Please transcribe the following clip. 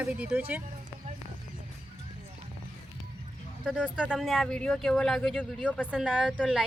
દીધો છે. તો દોસ્તો, તમને આ વિડીયો કેવો લાગ્યો? જો વિડીયો પસંદ આવ્યો તો લાઈક.